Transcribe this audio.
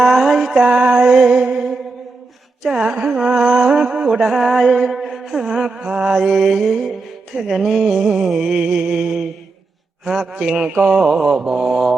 ยใจ จะหาผู้ใด หากภัย เธอนี้ หากจริงก็บอ